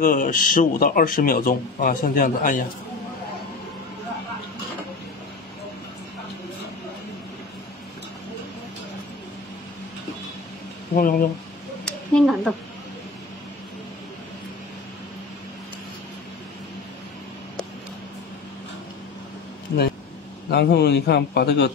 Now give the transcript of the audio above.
个15到20秒钟啊，像这样子按压。你按到。那，然后你看，把这个。